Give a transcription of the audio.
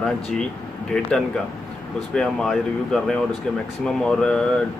G 1.5 ton का, उस पर हम आज रिव्यू कर रहे हैं और उसके मैक्सिमम और।